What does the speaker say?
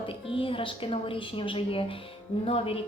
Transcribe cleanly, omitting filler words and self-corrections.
Іграшки новорічні вже є, Новий рік.